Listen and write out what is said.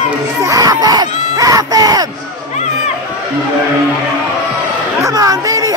Half him! Half him! Come on, baby!